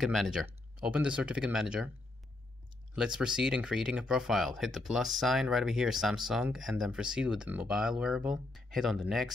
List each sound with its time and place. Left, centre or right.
0.0 s speech: centre
2.9 s speech: centre